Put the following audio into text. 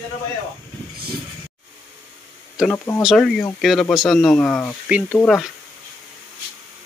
Ito na po mga sir, yung kinalabasan ng pintura.